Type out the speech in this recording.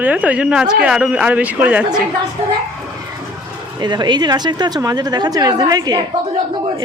যাবে তো, ওই জন্য আজকে আরো আরো বেশি করে যাচ্ছে। এই দেখো, এই যে গাছটা দেখতে পাচ্ছ, মা যেটা দেখাচ্ছে মেজদি ভাইকে। কত যত্ন করেছে।